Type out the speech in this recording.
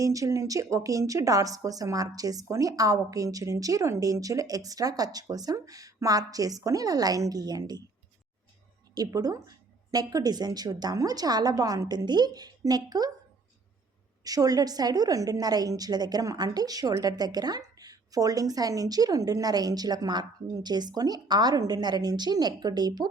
ఇంచుల నుంచి 1 inch dots కోసం మార్క్ చేసుకొని, ఆ 1 ఇంచు నుంచి 2 ఇంచులు ఎక్స్ట్రా ఖర్చు కోసం మార్క్ చేసుకొని ఇలా లైన్ గీయండి. ఇప్పుడు నెక్ డిజైన్ చూద్దాము. చాలా బాగుంటుంది. Neck shoulder side 2.5 ఇంచుల దగ్గర, అంటే షోల్డర్ దగ్గర ఫోల్డింగ్ సైడ్ నుంచి 2.5 ఇంచులకు మార్కింగ్ చేసుకొని, ఆ 2.5 నుంచి నెక్ డీపు.